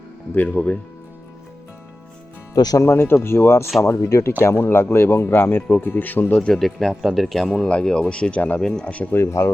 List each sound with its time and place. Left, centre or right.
0.3 s speech: left
2.8 s speech: left
4.4 s speech: left
6.6 s speech: centre
7.5 s speech: centre
9.1 s speech: left